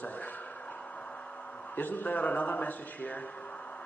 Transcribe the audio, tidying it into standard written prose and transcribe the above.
Safe. Isn't there another message here?